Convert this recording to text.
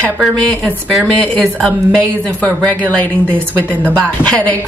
Peppermint and spearmint is amazing for regulating this within the body. Headache.